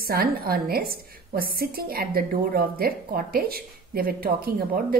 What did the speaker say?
Son Ernest was sitting at the door of their cottage. They were talking about the